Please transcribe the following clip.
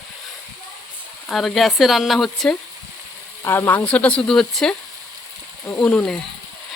আর গ্যাসে রান্না হচ্ছে, আর মাংসটা শুধু হচ্ছে উনুনে।